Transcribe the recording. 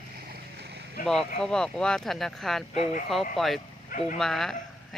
เขาบอกว่าธนาคารปูเขาปล่อยปูม้า